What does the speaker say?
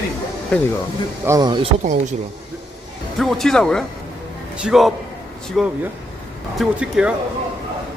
팬이가. 아나, 이 소통하고 싫어. 들고 튀자고요? 직업이요? 들고 튈게요.